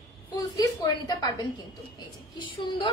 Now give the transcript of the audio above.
Full sleeve করে নিতে পারবেন কিন্তু। এই যে কি সুন্দর।